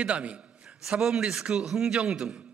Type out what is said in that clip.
회담이 사법리스크 흥정 등.